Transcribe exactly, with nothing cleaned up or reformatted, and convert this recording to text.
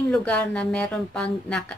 Lugar na meron pang